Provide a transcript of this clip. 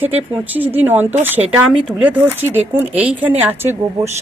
থেকে 25 দিন অন্তর, সেটা আমি তুলে ধরছি। দেখুন, এইখানে আছে গোবর।